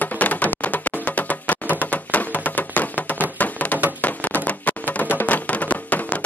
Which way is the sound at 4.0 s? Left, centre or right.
Left.